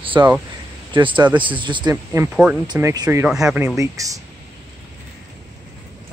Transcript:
So just this is just important to make sure you don't have any leaks.